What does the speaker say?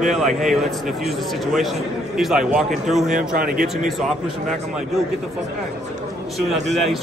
Like, hey, let's defuse the situation. He's like walking through him, trying to get to me, so I push him back. I'm like, dude, get the fuck back. As soon as I do that, he